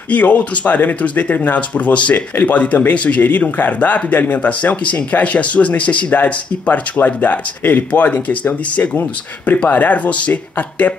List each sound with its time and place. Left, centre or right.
0.1 s speech: left
4.4 s speech: left